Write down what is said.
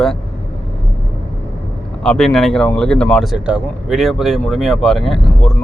அப்படின்னு நினைக்கிறவங்களுக்கு இந்த மாடு செட் ஆகும். வீடியோ பதிவு முழுமையாக பாருங்கள். ஒரு